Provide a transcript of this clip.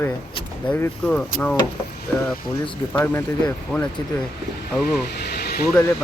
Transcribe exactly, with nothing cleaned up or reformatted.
ದಯವಿಟ್ಟು ನಾವು police ಡಿಪಾರ್ಟ್ಮೆಂಟಿಗೆ phone ಹಚ್ಚಿದರೆ ಅವರು ಕೂಡಲೇ.